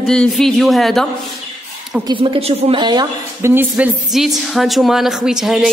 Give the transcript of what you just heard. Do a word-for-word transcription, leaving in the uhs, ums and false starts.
الفيديو هذا. وكيف ما كتشوفوا معايا بالنسبة للزيت، ها نتوما أنا خويت هنايا.